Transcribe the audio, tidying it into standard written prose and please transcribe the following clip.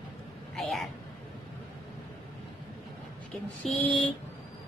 Ayan. As you can see.